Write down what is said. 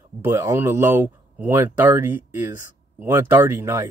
But on the low, 130 is 130 nice.